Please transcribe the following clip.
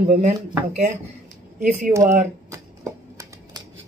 Women, okay, if you are.